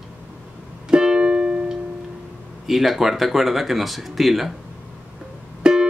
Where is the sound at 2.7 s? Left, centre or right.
Centre.